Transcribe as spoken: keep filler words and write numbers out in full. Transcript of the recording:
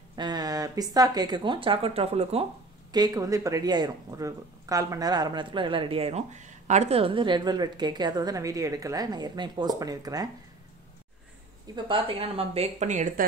பிஸ்தா கேக்குக்கும் choco ட்ரஃபுலுக்கும் கேக்கு வந்து இப்போ ready ஆயிரும். ஒரு கால் மணி நேரம் அரை மணி நேரத்துக்குள்ளே எல்லாம் ரெடி ஆயிரும். அடுத்தது வந்து ரெட் வெல்வெட் கேக்கு. அது வந்து நான் வீடியோ எடுக்கலை, நான் ஏற்கனவே போஸ்ட் பண்ணியிருக்கிறேன். இப்போ பார்த்தீங்கன்னா நம்ம பேக் பண்ணி எடுத்த.